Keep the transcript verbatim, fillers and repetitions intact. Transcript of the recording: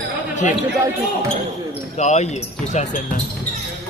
Kim? Bence daha kötü. Daha iyi geçen seneden.